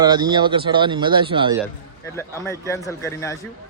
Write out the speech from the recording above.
અહીંયા વગર ચડવાની મજા શું આવે યાર? એટલે અમે કેન્સલ કરી નાખ્યું.